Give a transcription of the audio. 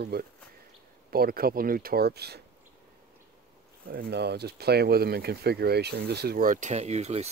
But bought a couple new tarps and just playing with them in configuration. This is where our tent usually